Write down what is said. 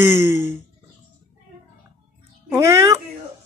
Meow.